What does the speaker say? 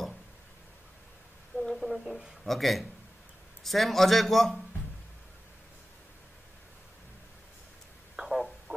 Okay, same Ajay କୁହ। ଠକ।